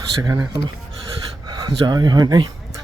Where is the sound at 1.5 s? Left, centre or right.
Right.